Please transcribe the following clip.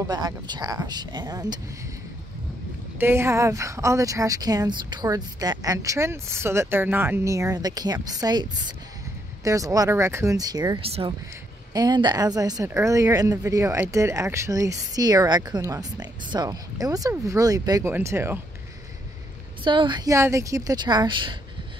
Bag of trash, and they have all the trash cans towards the entrance so that they're not near the campsites. There's a lot of raccoons here, so, and as I said earlier in the video, I did actually see a raccoon last night, so it was a really big one too. So yeah, they keep the trash.